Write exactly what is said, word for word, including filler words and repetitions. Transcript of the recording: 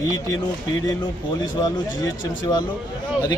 ఈటీలు, పీడీలు, police వాళ్ళు, GHMC వాళ్ళు, అధికారులు.